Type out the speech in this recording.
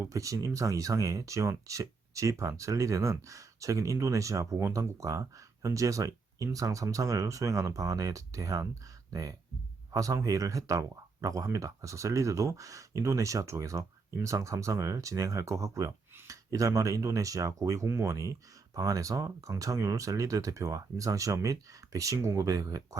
백신 임상 이상에 지입한 셀리드는 최근 인도네시아 보건당국과 현지에서 임상 3상을 수행하는 방안에 대한 화상회의를 했다고 합니다. 그래서 셀리드도 인도네시아 쪽에서 임상 3상을 진행할 것 같고요. 이달 말에 인도네시아 고위 공무원이 방안에서 강창율 셀리드 대표와 임상시험 및 백신 공급에